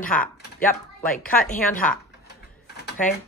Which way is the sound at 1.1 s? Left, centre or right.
Left.